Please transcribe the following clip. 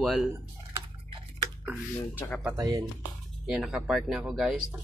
Ayan, tsaka patayin. Yan, nakapark na ako guys.